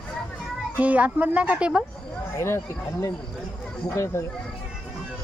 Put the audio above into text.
हे आतमध्ये नाही का टेबल? आहे ना, ते खाल्ले बुक आहे सगळं.